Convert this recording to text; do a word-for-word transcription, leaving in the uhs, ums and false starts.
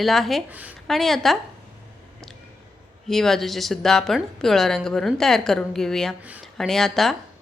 आहे. आणि आता ही बाजूचे सुद्धा आपण पिवळा रंग भरून तयार करून घेऊया. आणि आता.